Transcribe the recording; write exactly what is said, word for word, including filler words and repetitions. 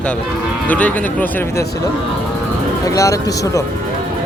হবে। দুটোই কিন্তু ক্রসের ভিতরে ছিল, এগুলো আর একটু ছোটো।